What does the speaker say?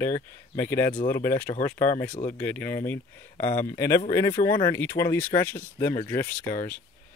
There, make it adds a little bit extra horsepower, makes it look good, you know what I mean? And if you're wondering, each one of these scratches, them are drift scars.